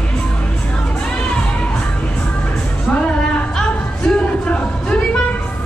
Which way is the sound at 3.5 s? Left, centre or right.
Centre.